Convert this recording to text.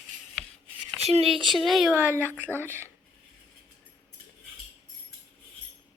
Şimdi içine yuvarlaklar.